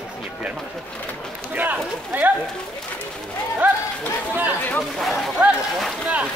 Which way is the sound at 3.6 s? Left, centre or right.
Right.